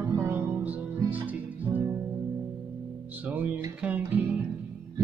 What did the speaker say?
Frozen steel, so you can keep.